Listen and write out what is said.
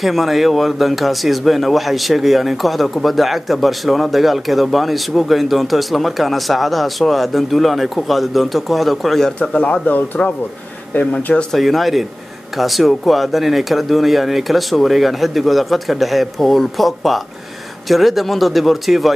Imanaya wadankaasi Spain waxay sheegayaan in kooxda kubadda cagta Barcelona dagaalkeeda baani isugu geyn doonto, islamarkaana saacadaha soo aadan duulaan ay ku qaadi doonto kooxda ku ciyaarta qalcadda Old Trafford ee Manchester United, kaasi oo ku aadan inay kala doonayaan inay kala soo wareegaan xidigooda qadka dhexe Paul Pogba. Jaridda Mundo Deportivo.